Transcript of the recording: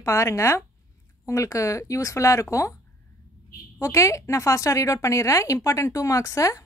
பாருங்கள், உங்களுக்கு யூஸ்ஃபுல்லாக இருக்கும். ஓகே, நான் ஃபாஸ்ட்டாக ரீட் அவுட் பண்ணிடுறேன். இம்பார்ட்டன்ட் 2 மார்க்ஸை.